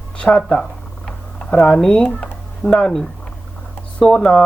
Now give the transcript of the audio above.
ಛಾತಾ, ರಾಣಿ, ನಾನಿ, Sona.